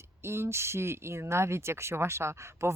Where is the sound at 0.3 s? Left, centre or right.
Right.